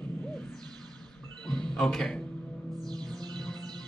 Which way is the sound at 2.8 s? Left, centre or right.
Right.